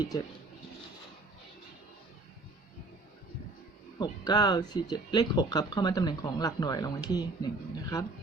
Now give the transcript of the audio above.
7 6947เลข6ครับเข้ามาตำแหน่งของหลักหน่วยรางวัลที่1นะครับ